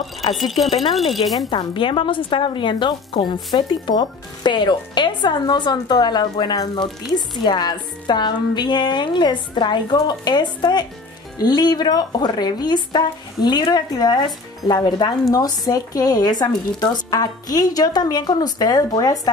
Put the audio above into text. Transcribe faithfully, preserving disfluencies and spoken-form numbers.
Así que apenas me lleguen también vamos a estar abriendo Confetti Pop. Pero esas no son todas las buenas noticias. También les traigo este libro o revista, libro de actividades. La verdad no sé qué es, amiguitos. Aquí yo también con ustedes voy a estar